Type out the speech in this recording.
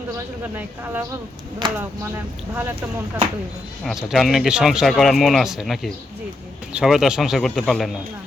মানুষের নাই, কালা হোক ভালো হোক, মানে ভালো একটা মন থাকতে হইব। আচ্ছা, যার নাকি সংসার করার মন আছে নাকি? জি জি। সবাই তো আর সংসার করতে পারলেন না। না।